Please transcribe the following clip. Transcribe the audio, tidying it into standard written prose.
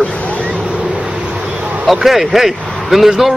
Okay, hey, then there's no